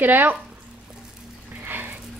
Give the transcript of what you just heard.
It out.